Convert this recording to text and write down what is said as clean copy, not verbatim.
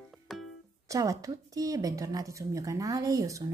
Ciao a tutti e bentornati sul mio canale, io sono